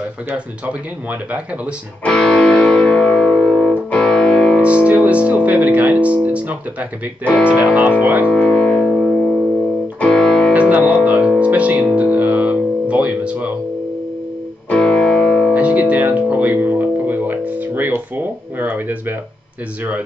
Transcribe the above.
If I go from the top again, wind it back, have a listen. There's still a fair bit of gain. It's knocked it back a bit there. It's about halfway. Hasn't done a lot though, especially in volume as well. As you get down to probably like 3 or 4, where are we? There's 0.